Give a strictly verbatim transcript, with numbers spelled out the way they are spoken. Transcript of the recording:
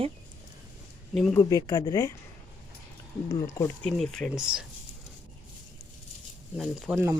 ನಿಮಗೂ ಬೇಕಾದರೆ ಕೊಡ್ತೀನಿ ಫ್ರೆಂಡ್ಸ್. ನನ್ನ ಫೋನ್ ನಂಬರ್.